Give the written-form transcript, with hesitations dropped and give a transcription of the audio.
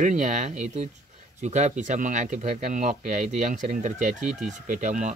Itu juga bisa mengakibatkan ngok ya. Itu yang sering terjadi di sepeda